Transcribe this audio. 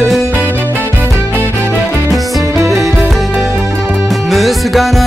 ምስጋና።